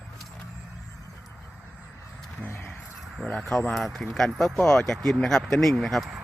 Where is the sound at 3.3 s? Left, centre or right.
Centre.